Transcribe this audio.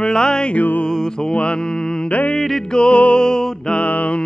Youth one day did go down.